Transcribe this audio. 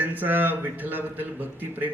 त्यांचा विठ्ठलाबद्दल भक्ती प्रेम.